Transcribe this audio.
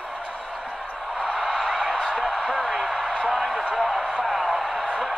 And Steph Curry trying to draw a foul.